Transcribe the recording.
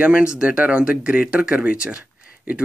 Ligaments that are on the greater curvature, it